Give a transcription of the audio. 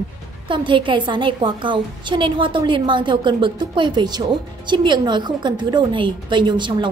Cảm thấy cái giá này quá cao, cho nên Hoa Tông liền mang theo cơn bực tức quay về chỗ, trên miệng nói không cần thứ đồ này, vậy nhưng trong lòng.